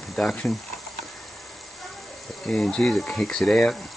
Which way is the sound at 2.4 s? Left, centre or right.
Centre.